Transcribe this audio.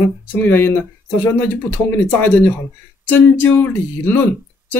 什么原因呢？他说那就不通，给你扎一针就好了。针灸理论、针。